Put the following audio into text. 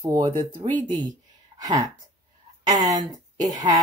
For the 3D hat. And it has.